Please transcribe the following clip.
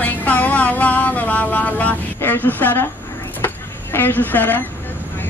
La la la la la la la. There's a Setta. There's a Setta.